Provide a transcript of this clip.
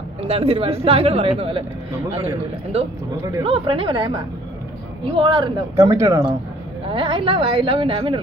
എന്താണ് തീരുമാനം? താങ്കൾ പറയുന്ന പോലെ അങ്ങനെയൊന്നുമില്ല. എന്തോ? No, പ്രണയമല്ല. You all are in love. Committed ആണോ? I love, I am in.